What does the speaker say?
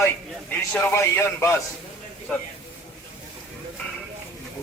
150 रुपये यन बस सर.